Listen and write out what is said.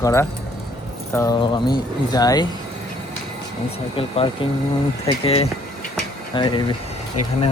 করা। তো আমি যাই সাইকেল পার্কিং থেকে এখানে।